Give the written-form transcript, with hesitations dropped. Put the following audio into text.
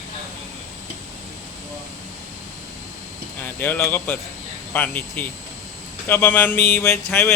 เดี๋ยวเราก็เปิดปั่นอีกที ก็ประมาณมีไว้ใช้เว